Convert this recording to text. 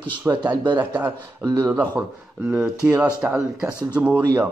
الكشفه تاع البارح تاع الآخر ال tirage تاع الكاس الجمهورية.